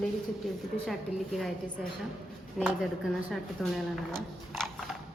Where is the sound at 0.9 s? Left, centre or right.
Centre.